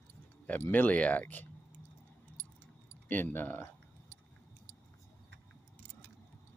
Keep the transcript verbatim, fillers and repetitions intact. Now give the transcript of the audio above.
At Miliac in uh,